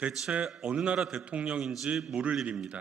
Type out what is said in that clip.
대체 어느 나라 대통령인지 모를 일입니다.